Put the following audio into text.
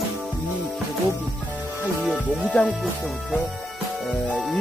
이 계곡이 저 위에 모기장골서부터.